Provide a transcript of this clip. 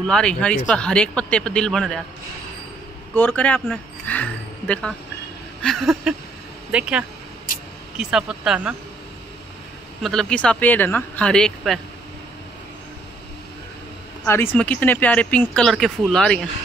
आ रहे हैं और इस पर हर एक पत्ते पर दिल बन रहा है। गौर करे आपने? देखा? देखा किसा पत्ता है ना, मतलब किसा पेड़ है ना, हर एक पे। और इसमें कितने प्यारे पिंक कलर के फूल आ रहे हैं।